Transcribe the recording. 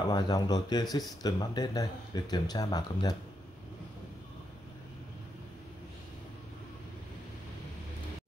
Vào dòng đầu tiên System Update đây để kiểm tra bản cập nhật.